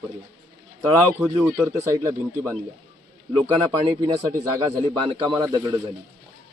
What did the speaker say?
वापरला. तळाव खोदली, उतरत्या साईडला भिंती बांधल्या, लोकांना पाणी पिण्यासाठी जागा झाली, बांधकामाला दगड झाली.